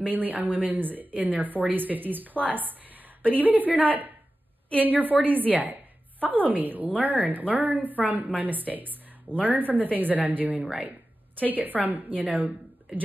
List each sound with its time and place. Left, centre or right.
0.0 s a woman's voice: right